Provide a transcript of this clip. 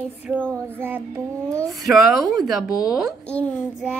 Throw the ball. Throw the ball. In the.